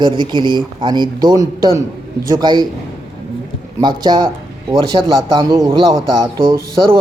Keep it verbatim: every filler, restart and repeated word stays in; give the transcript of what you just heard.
गर्दी केली आणि दोन टन जो काही मागच्या वर्षातला तांदूळ उरला होता तो सर्व.